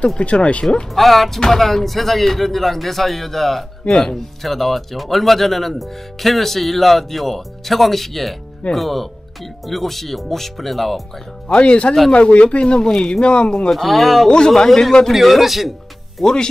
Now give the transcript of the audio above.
또 붙여놔시오? 아, 아침마당 세상에 이런 이랑 내 사이 여자랑 예. 제가 나왔죠. 얼마 전에는 KBS 일라디오 최광식의 예. 그 7시 50분에 나와볼까요? 아니, 사장님 말고 옆에 있는 분이 유명한 분 같은데 어디서 많이 뵌 것 같은데요? 우리 어르신. 어르신.